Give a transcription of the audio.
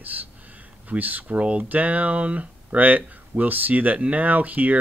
If we scroll down, right, we'll see that now here